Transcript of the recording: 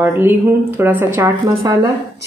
और ली हूँ थोड़ा सा चाट मसाला।